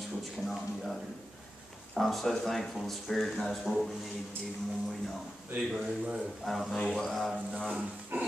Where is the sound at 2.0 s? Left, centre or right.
Centre.